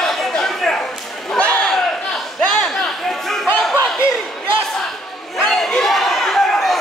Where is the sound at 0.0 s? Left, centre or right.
Centre.